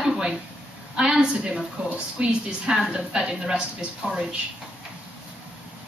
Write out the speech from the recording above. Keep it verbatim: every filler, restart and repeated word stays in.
Haven't we? I answered him, of course, squeezed his hand and fed him the rest of his porridge.